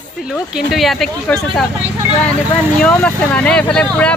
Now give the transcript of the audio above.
কিন্তু ইয়াতে কি কৈছে চাওক, পুৰা এনেকুৱা নিয়ম আছে, মানে এইফালে পুৰা।